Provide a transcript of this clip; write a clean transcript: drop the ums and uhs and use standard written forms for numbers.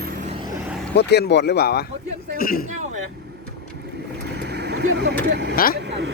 หัวเทียนบอดหรือเปล่าวะ หัวเทียนเซลล์เทียนเงาไหม หัวเทียน ฮะ